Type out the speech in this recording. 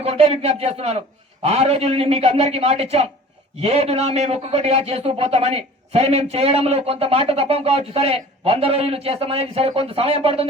ఒకటే విజ్ఞప్తి చేస్తున్నాను. ఆ రోజుల్ని మీకు అందరికీ మాట ఇచ్చాం, ఏదునా మేము ఒక్కొక్కటిగా చేస్తూ పోతామని. సరే, మేము చేయడంలో కొంత మాట తప్పం కావచ్చు, సరే 100 రోజులు చేస్తామనేది సరే కొంత సమయం పడుతుంది.